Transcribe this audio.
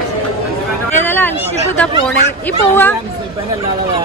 ഏതായാലും അൻഷിഫ് ഇതാ പോണേ. ഈ പോവാ.